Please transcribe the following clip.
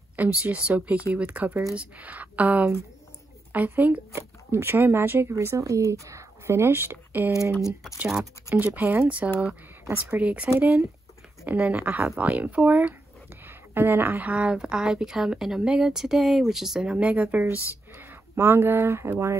I'm just so picky with covers. I think Cherry Magic recently finished in Japan, so that's pretty exciting. And then I have volume 4. And then I have I Become an Omega Today, which is an Omegaverse manga. I wanted